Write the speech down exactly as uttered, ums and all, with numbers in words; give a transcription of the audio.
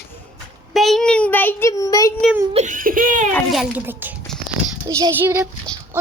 Beynim, beynim, beynim. Hadi gel gidelim. Şimdi.